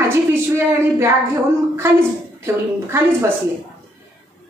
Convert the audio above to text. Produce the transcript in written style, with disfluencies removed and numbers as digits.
माझी पिशवी आणि बॅग घेऊन खालीच ठेवली, खालीच बसले.